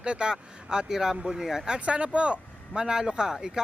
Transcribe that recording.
Ha, at irambol nyo yan. At sana po, manalo ka. Ikaw.